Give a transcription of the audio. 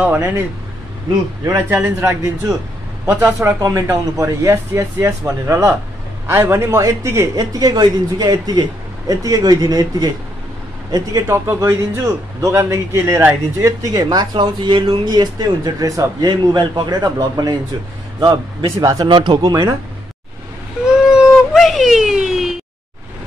भने नि लु एउटा च्यालेन्ज राखिदिन्छु, 50वटा कमेन्ट आउनु पर्यो यस यस यस भनेर। ल आयो भने म यत्तिकै यत्तिकै गइदिन्छु क्या, यत्तिकै यत्तिकै गइदिनँ, यत्तिकै यत्तिकै टक्क गइदिन्छु, दोकानदेखि के लिएर आइदिन्छु, यत्तिकै मास्क लाउँछु, यही लुङ्गी यस्तै हुन्छ ड्रेसअप, यही मोबाइल पक्रेर भ्लग बनाइदिन्छु। ल बेसी भाषण नठोकौँ होइन।